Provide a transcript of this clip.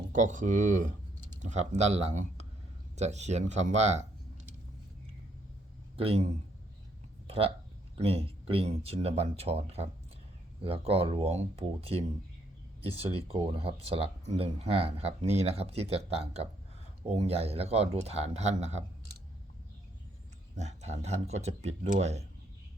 ก็คือ นะครับด้านหลัง จะเขียนคำว่า กริ่ง พระนี่กริ่งชินบัญชรครับ แล้วก็หลวงปู่ทิม อิสริโกนะครับ สลัก 15 นะครับนี่นะครับที่แตกต่างกับ องค์ใหญ่แล้วก็ดูฐานท่านนะครับ นะฐานท่านก็จะปิดด้วย